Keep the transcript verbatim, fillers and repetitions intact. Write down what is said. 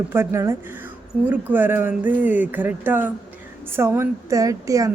நிப்பாட்டினால ஊருக்கு வர வந்து கரெக்டாக செவன் தேர்ட்டி. அந்த.